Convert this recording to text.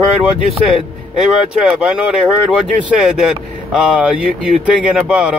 Heard what you said. Hey, Rachap, I know they heard what you said that you thinking about.